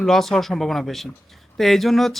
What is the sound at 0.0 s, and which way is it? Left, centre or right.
Speech, centre.